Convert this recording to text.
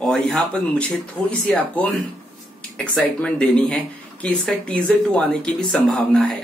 और यहाँ पर मुझे थोड़ी सी आपको एक्साइटमेंट देनी है कि इसका टीजर 2 आने की भी संभावना है।